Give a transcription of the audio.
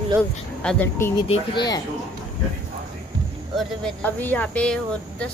लोग अंदर टीवी देख रहे हैं और अभी यहाँ पे 10।